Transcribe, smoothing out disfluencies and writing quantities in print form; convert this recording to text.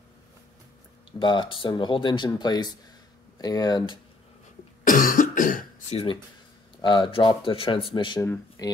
But so I'm going to hold the engine in place and excuse me, drop the transmission.